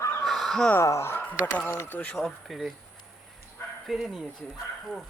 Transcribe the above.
হ্যাঁ, বেটা তো সব পেরে পেরে নিয়েছে। ও।